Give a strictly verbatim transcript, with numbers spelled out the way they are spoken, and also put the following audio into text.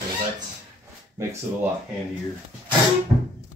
So that makes it a lot handier.